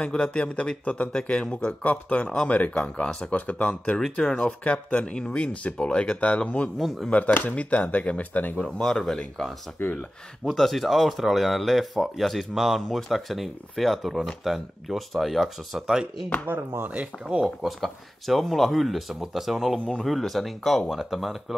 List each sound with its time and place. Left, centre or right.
0.0 s speech: centre
2.2 s speech: centre
2.5 s speech: left
8.8 s speech: centre
9.8 s speech: left
10.4 s speech: centre
15.9 s speech: centre
16.4 s speech: right
17.2 s speech: centre
17.6 s speech: centre